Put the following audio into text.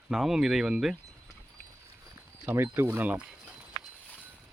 நாமும் இதை வந்து சமைத்து உண்ணலாம்.